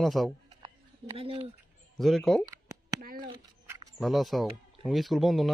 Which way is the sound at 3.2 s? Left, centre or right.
Centre.